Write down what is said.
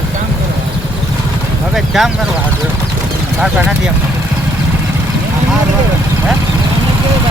ભગત કામ કરવા હાટુ મારા પાસે નથી એમ. હે?